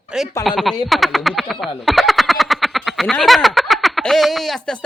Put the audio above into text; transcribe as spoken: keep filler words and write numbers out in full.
এই পালালো রে, পালালো, ভূতটা পালালো। এ না না, না, এই এই আস্তে আস্তে।